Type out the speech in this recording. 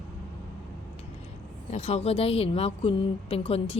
และเขาก็ได้เห็นว่าคุณเป็นคนที่